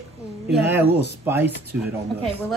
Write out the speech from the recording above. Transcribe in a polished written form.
It had a little spice to it almost. Okay, well,